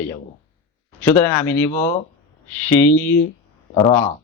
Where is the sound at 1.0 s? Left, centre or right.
Centre.